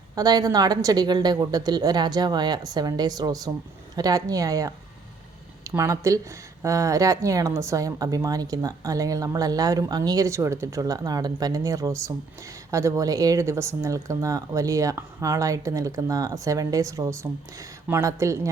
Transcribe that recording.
അതായത് നാടൻ ചെടികളുടെ കൂട്ടത്തിൽ രാജാവായ 7 ഡേയ്സ് റോസും രാജ്ഞിയായ മണത്തിൽ രാജ്ഞിയാണെന്ന് സ്വയം അഭിമാനിക്കുന്ന, അല്ലെങ്കിൽ നമ്മളെല്ലാവരും അംഗീകരിച്ചു കൊടുത്തിട്ടുള്ള നാടൻ പനിനീർ റോസും, അതുപോലെ 7 ദിവസം നിൽക്കുന്ന വലിയ ആളായിട്ട് നിൽക്കുന്ന 7 ഡേയ്സ് റോസും മണത്തിൽ.